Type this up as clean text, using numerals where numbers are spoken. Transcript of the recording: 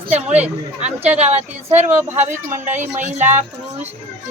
असल्यामुळे आमच्या गावातील सर्व भाविक मंडळी, महिला, पुरुष.